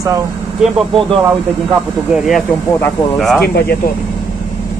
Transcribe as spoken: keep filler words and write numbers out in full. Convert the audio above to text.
Sau? Schimbă podul ăla, uite, din capătul gării, este un pod acolo, Da? Îl schimbă de tot.